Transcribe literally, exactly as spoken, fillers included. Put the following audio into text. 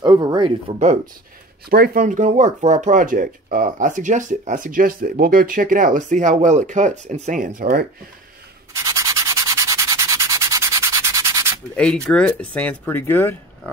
Overrated for boats. Spray foam's gonna work for our project. Uh, I suggest it. I suggest it. We'll go check it out. Let's see how well it cuts and sands, all right? With eighty grit, it sands pretty good. All